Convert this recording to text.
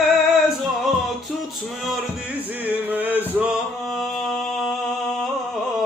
Ezo, tutmuyor dizim ezo.